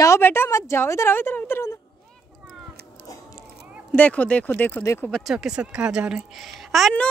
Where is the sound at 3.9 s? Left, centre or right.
Centre.